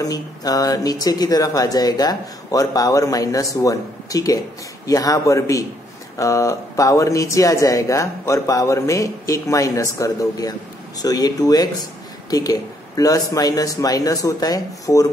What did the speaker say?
नीचे की तरफ आ जाएगा और पावर -1, ठीक है। यहाँ पर भी पावर नीचे आ जाएगा और पावर में एक माइनस कर दोगे आप। सो ये 2x, ठीक है, plus minus minus होता है, 4।